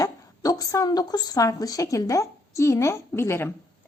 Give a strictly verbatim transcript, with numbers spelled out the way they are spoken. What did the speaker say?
doksan dokuz farklı şekilde giyinebilirim.